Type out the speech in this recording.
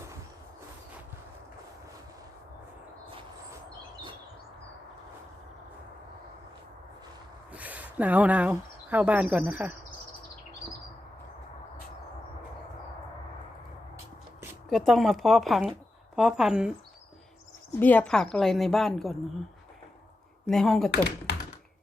หนาวหนาวเข้าบ้านก่อนนะคะ ก็ต้องมาเพาะพันธุ์ เบี้ยผักอะไรในบ้านก่อนนะคะ ในห้องกระจก